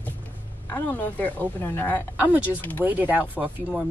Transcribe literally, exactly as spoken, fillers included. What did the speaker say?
I don't know if they're open or not. I'ma just wait it out for a few more